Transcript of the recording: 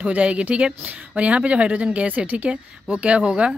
हो जाएगी, ठीक है। और यहाँ पे जो हाइड्रोजन गैस है, ठीक है, वो क्या होगा?